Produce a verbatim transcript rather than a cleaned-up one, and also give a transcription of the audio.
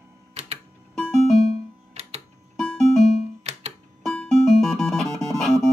(no speech)